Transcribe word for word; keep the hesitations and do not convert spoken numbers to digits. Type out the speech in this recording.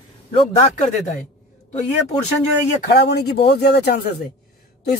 लोग दाग कर देता है। तो ये पोर्शन जो है ये खराब होने की बहुत ज़्यादा चांसेस है। तो इस